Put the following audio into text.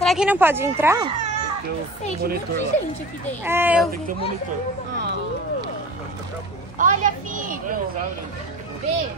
Será que não pode entrar? Tem o monitor lá. Gente aqui dentro. É, eu Tem que ter um monitor. Olha, filho. Vê.